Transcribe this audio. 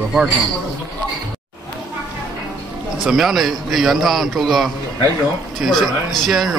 花汤怎么样？这原汤，周哥还行，挺鲜鲜是。